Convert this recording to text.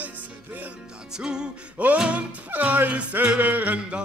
Preiselbeeren dazu und Preiselbeeren.